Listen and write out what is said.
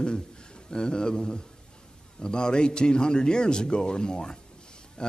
about 1,800 years ago or more.